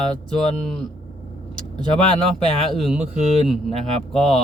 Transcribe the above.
ส่วน ชาวบ้านเนาะไปหาอึ่งเมื่อคืนนะครับ ก็